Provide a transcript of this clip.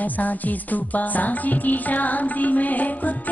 सांची स्तूपा। सांची की शांति में।